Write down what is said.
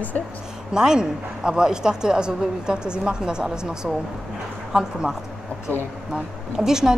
Selbst? Nein, aber ich dachte, Sie machen das alles noch so handgemacht. Okay. So, nein. Wir schneiden.